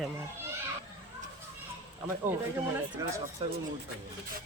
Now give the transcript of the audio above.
আমার ও এটা হয়ে গেছে।